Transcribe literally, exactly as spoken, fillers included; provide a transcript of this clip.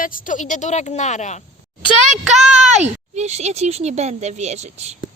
To idę do Ragnara. Czekaj! Wiesz, ja ci już nie będę wierzyć.